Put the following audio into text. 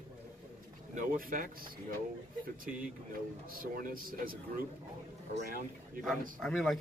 No effects, no fatigue, no soreness as a group around you guys? I mean, like.